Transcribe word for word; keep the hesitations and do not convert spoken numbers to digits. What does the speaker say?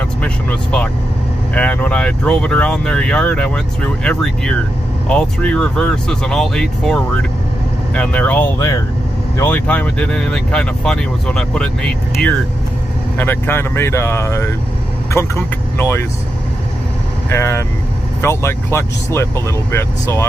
Transmission was fucked. And when I drove it around their yard, I went through every gear, all three reverses and all eight forward, and they're all there. The only time it did anything kind of funny was when I put it in eighth gear, and it kind of made a kunk kunk noise and felt like clutch slip a little bit. So I